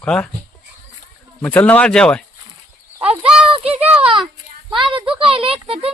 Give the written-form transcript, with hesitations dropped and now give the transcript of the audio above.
का मग चल ना वाट जेवाय. अहो, जावा की जावा, माझं दुखायला एक तर.